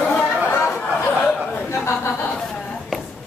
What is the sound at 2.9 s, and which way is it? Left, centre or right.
Music, centre.